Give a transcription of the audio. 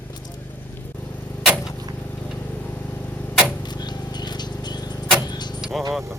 Багато.